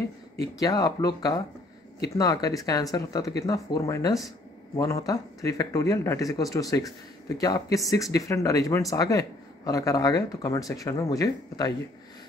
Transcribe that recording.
कि क्या आप लोग का कितना, अगर इसका आंसर होता तो कितना 4 - 1 होता, 3 factorial that is equals to 6। तो क्या आपके 6 डिफरेंट अरेंजमेंट्स आ गए? और अगर आ गए तो कमेंट सेक्शन में मुझे बताइए।